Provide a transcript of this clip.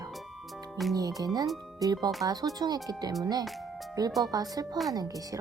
미니에게는 윌버가 소중했기 때문에 윌버가 슬퍼하는 게 싫었어요.